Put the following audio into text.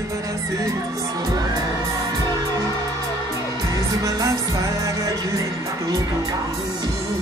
But I see it so. You see my lifestyle, I got you.